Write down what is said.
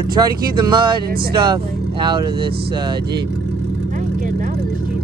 Try to keep the mud and stuff out of this Jeep. I ain't getting out of this Jeep.